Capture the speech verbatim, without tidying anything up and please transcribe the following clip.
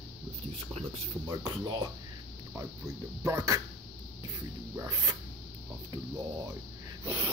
With these clicks from my claw, I bring them back, defeat the wrath of the law.